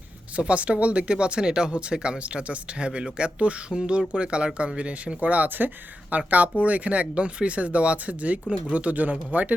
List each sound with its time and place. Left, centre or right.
0.3 s speech: right